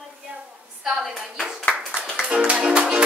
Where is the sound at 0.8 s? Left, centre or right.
Centre.